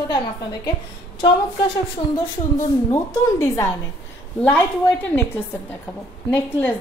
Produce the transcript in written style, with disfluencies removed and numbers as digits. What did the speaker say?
আমি আপনাদেরকে চমৎকার সব সুন্দর সুন্দর নতুন ডিজাইনে লাইট ওয়েটের নেকলেস সেট দেখাবো। নেকলেস।